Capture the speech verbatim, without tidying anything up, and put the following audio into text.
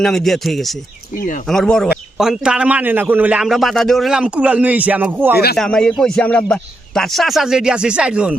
নামে দিয়ে থয়ে গেছে আমার বড় ভাই। এখন তার মানে না কোনো বলে আমরা বাধা দেওয়ার হলে আমি কুড়াল নিয়েছি, আমাকে কোয়া আমার ইয়ে কইছে আমরা বা- তার চাচা যেটি আছে চারজন।